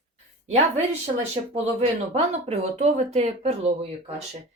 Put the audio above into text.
Я вирішила ще половину банок приготувати перлової каші.